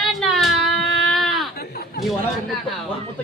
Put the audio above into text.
நீ வர ஒரு முத்தம்.